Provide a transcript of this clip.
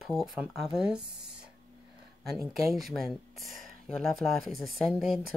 Support from others and engagement. Your love life is ascending to